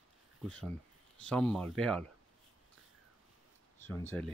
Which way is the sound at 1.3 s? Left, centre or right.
Centre.